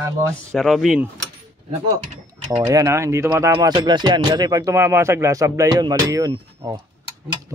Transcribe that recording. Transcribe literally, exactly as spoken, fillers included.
Boss. Sir Robin. Ano po? Oh, ayan ha, hindi tumatama sa glass yan. Kasi pag tumama sa glass, sablay yun, mali yun. Oh.